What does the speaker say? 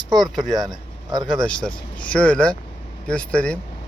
Transporter yani arkadaşlar. Şöyle göstereyim.